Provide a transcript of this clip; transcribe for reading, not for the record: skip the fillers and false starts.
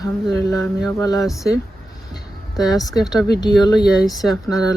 আলহামদুলিল্লাহ, আমিও ভালা আছি। তাই আজকে একটা ভিডিও লইয়া আইছি আপনারার।